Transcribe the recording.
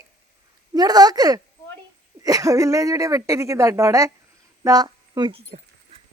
ഇങ്ങോട്ട് നോക്ക്, village video വെട്ടിരിക്കുന്നുണ്ടോ അവിടെ? ദാ നോക്കിക്കോ.